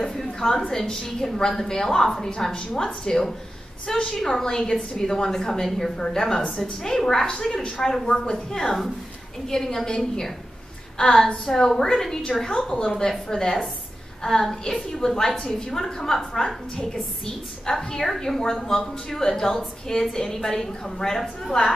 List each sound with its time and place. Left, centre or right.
0.0 s a woman's voice: centre
7.8 s a woman's voice: centre
13.3 s a woman's voice: centre
17.6 s a woman's voice: centre